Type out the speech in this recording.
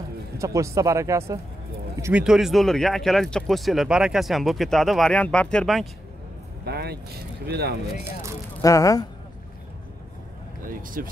Necha qo'shsa barakasi? 3400 dollarga akalar necha qo'shsanglar barakasi ham bo'lib ketadi. Variant barter bank. Bank qilib beramiz. Aha. Kichik.